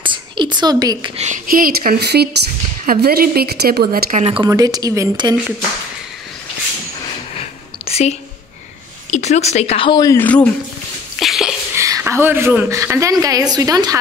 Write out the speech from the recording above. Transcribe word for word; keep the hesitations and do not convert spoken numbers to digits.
It's so big. Here it can fit a very big table that can accommodate even ten people. See? It looks like a whole room. A whole room. And then guys, we don't have